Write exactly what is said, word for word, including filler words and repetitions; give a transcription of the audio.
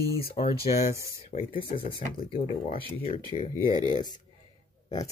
These are just, wait, this is a Simply Gilded washi here too. Yeah, it is. That's